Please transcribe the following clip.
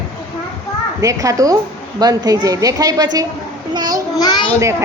દેખાતું બંધ થઈ જાય. દેખાય પછી? નહીં. દેખાય.